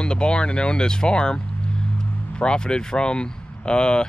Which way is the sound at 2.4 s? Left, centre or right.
Left.